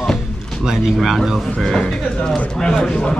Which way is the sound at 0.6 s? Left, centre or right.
Centre.